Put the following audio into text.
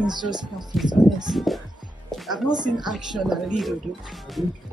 It's just perfect, honestly. I've not seen action and lead though.